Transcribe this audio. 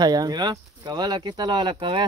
Allá. Mira, cabal, aquí está la de la cabeza.